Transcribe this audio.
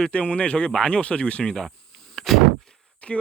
때문에 저게 많이 없어지고 있습니다. 특히.